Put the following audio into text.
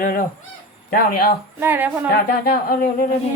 เร็วเร็วเจ้านี่เอา ได้แล้วพ่อนนท์ เจ้าเจ้าเจ้าเอาเร็วเร็วเร็ว